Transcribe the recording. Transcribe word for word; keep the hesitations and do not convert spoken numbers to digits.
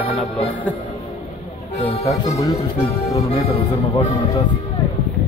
Bilo. Kakšen bo jutrišnji kronometer oziroma vožnja na čas?